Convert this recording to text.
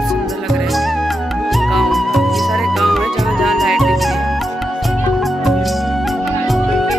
सुंदर लग रहे हैं गाँव, ये सारे गाँव है जहाँ जहाँ लाइट दिख रही है।